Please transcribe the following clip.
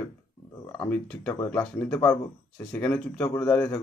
আমি ঠিকঠাক করে ক্লাসটা নিতে পারবো, সে সেখানে চুপচাপ করে দাঁড়িয়ে থাকুক।